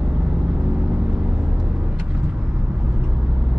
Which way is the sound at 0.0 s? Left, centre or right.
Centre.